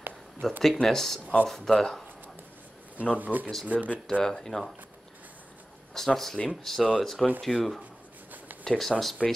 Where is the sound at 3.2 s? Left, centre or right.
Right.